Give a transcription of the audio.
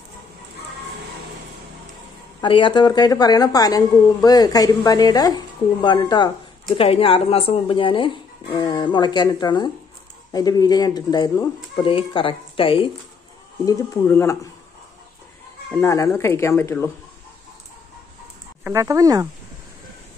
അറിയാത്തവർക്കായിട്ട് പറയണം, പനങ്കൂമ്പ് കരിമ്പനയുടെ കൂമ്പാണ് കേട്ടോ. ഇത് കഴിഞ്ഞ 6 മാസം മുമ്പ് ഞാൻ മുളയ്ക്കാനിട്ടാണ് അതിന്റെ വീഡിയോ ഞാൻ ഇട്ടിട്ടുണ്ടായിരുന്നു. ഇപ്പോൾ ദേ കറക്റ്റായി. ഇനി ഇത് പുഴുങ്ങണം, എന്നാലാണ് കഴിക്കാൻ പറ്റുള്ളൂ. കണ്ടാട്ടോ പിന്നോ.